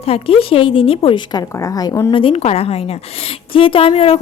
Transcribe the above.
থাকি সেই দিনই পরিষ্কার করা হয়, অন্য দিন করা হয় না। যেহেতু আমি ওরকম।